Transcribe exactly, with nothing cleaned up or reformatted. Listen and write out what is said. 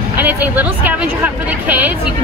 And it's a little scavenger hunt for the kids. You can